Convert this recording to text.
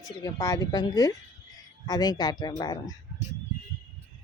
வச்சுருக்கேன் பாதி பங்கு, அதையும் காட்டுறேன் பாருங்கள்.